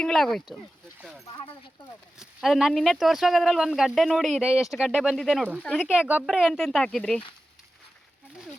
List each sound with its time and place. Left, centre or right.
0.0 s speech: centre
2.1 s speech: centre
5.1 s speech: centre
5.9 s speech: centre
6.2 s speech: centre
6.5 s speech: centre